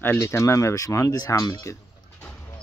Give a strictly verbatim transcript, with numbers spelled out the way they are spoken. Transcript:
قال لي تمام يا باشمهندس هعمل كده.